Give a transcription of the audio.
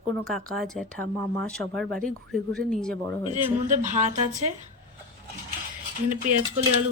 কোনো কাকা জ্যাঠা মামা সবার বাড়ি ঘুরে ঘুরে নিজে বড় হয়েছে। এর মধ্যে ভাত আছে, এখানে পেঁয়াজ কলি আলু।